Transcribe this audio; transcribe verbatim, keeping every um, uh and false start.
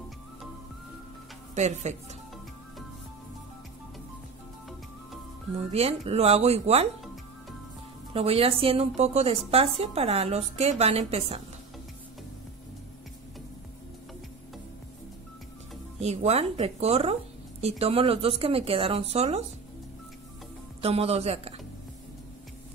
Perfecto. Muy bien, lo hago igual. Lo voy a ir haciendo un poco despacio para los que van empezando. Igual recorro y tomo los dos que me quedaron solos. Tomo dos de acá.